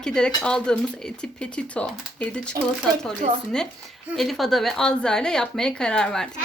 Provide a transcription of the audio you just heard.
Ederek aldığımız Eti Petito Edi çikolata atölyesini Elif Ada ve Azra ile yapmaya karar verdik.